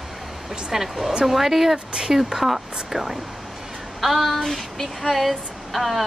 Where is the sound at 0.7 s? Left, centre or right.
Centre.